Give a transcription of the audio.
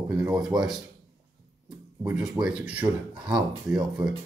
Up in the northwest. We're just waiting, should have the offer.